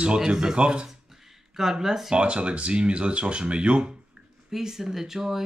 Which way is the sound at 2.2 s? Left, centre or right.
Right.